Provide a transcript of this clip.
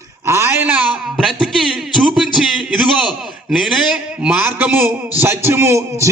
ఆయన బ్రతికి చూపించి, ఇదిగో నేనే మార్గము, సత్యము,